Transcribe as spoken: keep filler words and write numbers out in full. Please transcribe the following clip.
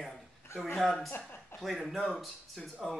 Though he hadn't played a note since Owen.